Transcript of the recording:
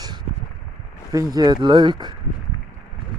Vind je het leuk?